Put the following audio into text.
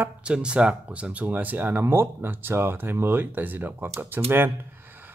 Chân sạc của Samsung Galaxy A51 đang chờ thay mới tại di động cao cấp.vn.